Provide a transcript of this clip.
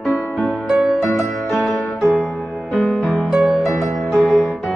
(no speech)